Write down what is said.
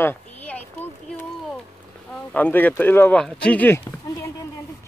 See, I told you. 안 되겠다. 일로 와봐. 지지. 안 돼, 안 돼, 안 돼, 안 돼.